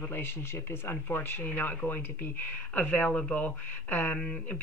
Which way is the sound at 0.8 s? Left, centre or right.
Left.